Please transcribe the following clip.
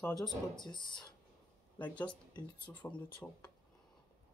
So I'll just cut this like just a little from the top.